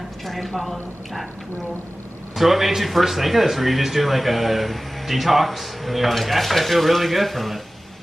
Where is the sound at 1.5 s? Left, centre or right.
Left.